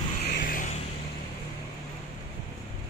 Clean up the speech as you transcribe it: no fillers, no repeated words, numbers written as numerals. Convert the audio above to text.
(no speech)